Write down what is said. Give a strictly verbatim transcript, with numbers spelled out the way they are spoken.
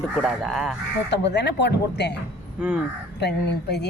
கூடாதா? நூற்றம்பது தானே போட்டு கொடுத்தேன். ம். இப்போ இப்போ.